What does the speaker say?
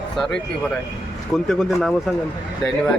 सर्व पेपर आहे. कोणते कोणते नावं सांगा ना. धन्यवाद.